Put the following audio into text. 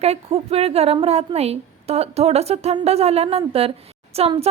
काही खूप वेळ गरम राहत नाही. थोडंसं थंड झाल्यानंतर चमचा.